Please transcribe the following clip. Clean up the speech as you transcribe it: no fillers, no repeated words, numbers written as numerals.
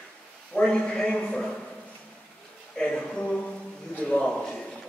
Where you came from and who you belong to.